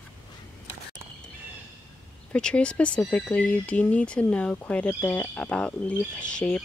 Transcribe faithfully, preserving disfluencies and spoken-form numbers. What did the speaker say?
For trees specifically, you do need to know quite a bit about leaf shape.